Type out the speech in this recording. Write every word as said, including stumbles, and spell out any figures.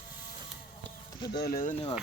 పెద్దగా లేదు. నేను.